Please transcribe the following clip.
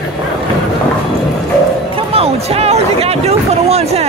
Come on, child. What you got to do for the one time?